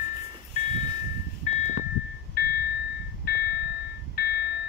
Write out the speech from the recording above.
(no speech)